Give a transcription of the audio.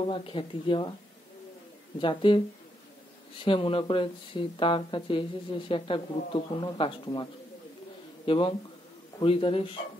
বা খ্যাতি দেওয়া, যাতে সে মনে করে সে তার কাছে এসেছে, সে একটা গুরুত্বপূর্ণ কাস্টমার এবং খরিদ্দারের।